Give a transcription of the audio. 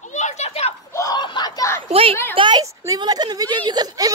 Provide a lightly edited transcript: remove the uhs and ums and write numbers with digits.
Oh my God! Wait, guys, leave a like on the video if you guys.